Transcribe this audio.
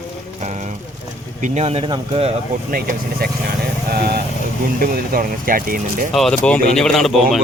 പിന്നെ വന്നിട്ട് നമുക്ക് പൊട്ടുന്ന ഐറ്റംസിന്റെ സെക്ഷനാണ്. ഗുണ്ട് മുതൽ തുടങ്ങി സ്റ്റാർട്ട് ചെയ്യുന്നുണ്ട്. ഓ, അത് ബോംബ്. ഇനി ഇവിടെ ബോംബ്.